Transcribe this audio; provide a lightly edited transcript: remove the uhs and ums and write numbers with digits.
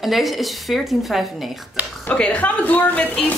En deze is 14,95. Oké, dan gaan we door met iets.